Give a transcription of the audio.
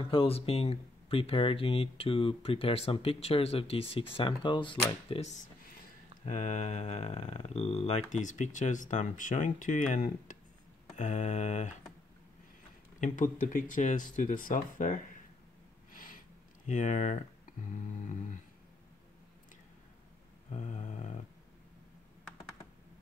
Samples being prepared, you need to prepare some pictures of these 6 samples like this, like these pictures that I'm showing to you, and input the pictures to the software. Here,